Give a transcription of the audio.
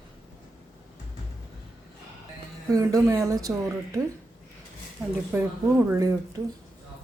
വീണ്ടും മേലെ ചോറിട്ട് അണ്ടിപ്പരിപ്പ് ഉള്ളിയിട്ട്.